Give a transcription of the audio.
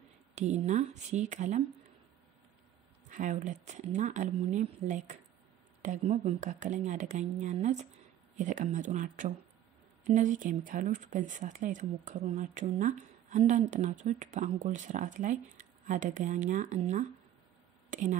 D እና C ቀለም 22 እና አልሙኒየም lake ደግሞ በመካከለኛ አደገኛነት የተቀመጡ ናቸው። እነዚህ ኬሚካሎች በእንስሳት ላይ የተሞከሩ ናቸው እና አንዳንድ ጥናቶች በአንጎል ስርዓት ላይ አደገኛ እና ጤና።